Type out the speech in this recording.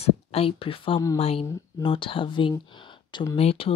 I prefer mine not having tomato.